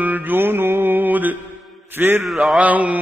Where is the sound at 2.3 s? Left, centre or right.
Centre.